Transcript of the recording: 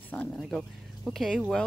son. And I go, okay, well,